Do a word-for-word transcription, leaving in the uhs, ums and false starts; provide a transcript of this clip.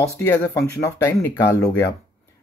Velocity as a function of time निकाल लोगे आप।